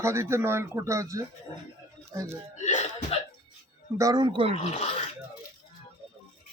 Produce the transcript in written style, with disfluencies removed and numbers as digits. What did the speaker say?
খাদিতে Noel কোটা আছে, এই যে দারুণ কোয়ালিটি।